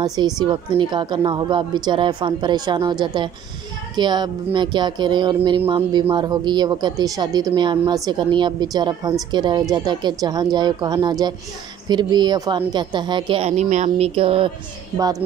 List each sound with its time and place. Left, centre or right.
0.0 s speech: centre